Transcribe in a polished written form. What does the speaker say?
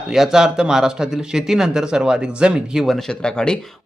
याचा अर्थ महाराष्ट्रातील शेतीनंतर सर्वाधिक जमीन ही वनक्षेत्राखाली.